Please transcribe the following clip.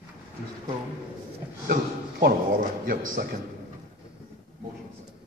Mr. Cole? Just a point of order, you have a second. Motion.